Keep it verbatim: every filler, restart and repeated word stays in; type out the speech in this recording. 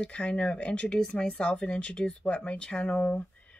To kind of introduce myself and introduce what my channel